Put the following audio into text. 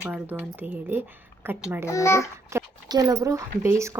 ಅಂತ ಹೇಳಿ ಕಟ್ ಮಾಡಿರೋದು. ಕೆಲವೊಬ್ಬರು ಬೇಯಿಸ್ಕೊಂಡು.